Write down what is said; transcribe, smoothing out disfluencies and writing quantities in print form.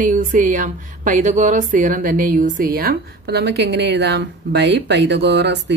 Use ചെയ്യാം, Pythagoras theorem തന്നെ use ചെയ്യാം. അപ്പൊ നമുക്ക് എങ്ങനെ എഴുതാം? By Pythagoras.